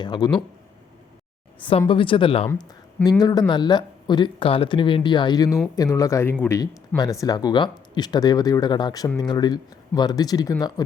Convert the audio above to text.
ആകുന്നു. സംഭവിച്ചതെല്ലാം നിങ്ങളുടെ നല്ല ഒരു കാലത്തിനു വേണ്ടിയായിരുന്നു എന്നുള്ള കാര്യം കൂടി മനസ്സിലാക്കുക. ഇഷ്ടദേവതയുടെ കടാക്ഷം നിങ്ങളിൽ വർദ്ധിച്ചിരിക്കുന്ന ഒരു